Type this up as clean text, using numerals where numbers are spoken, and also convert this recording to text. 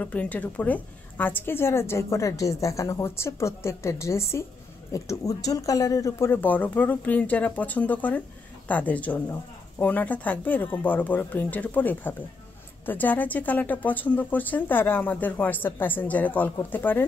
প্রিন্টের উপরে। আজকে যারা যে কটা ড্রেস দেখানো হচ্ছে প্রত্যেকটা ড্রেসই একটু উজ্জ্বল কালারের উপরে বড় বড় প্রিন্ট যারা পছন্দ করেন তাদের জন্য। ওড়নাটা থাকবে এরকম বড় বড় প্রিন্টের উপর এভাবে। তো যারা যে কালারটা পছন্দ করছেন তারা আমাদের হোয়াটসঅ্যাপ মেসেঞ্জারে কল করতে পারেন।